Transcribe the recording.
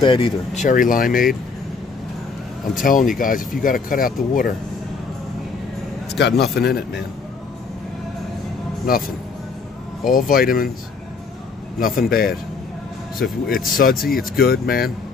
Bad either. Cherry limeade. I'm telling you guys, if you got to cut out the water, it's got nothing in it, man. Nothing. All vitamins. Nothing bad. So if it's sudsy, it's good, man.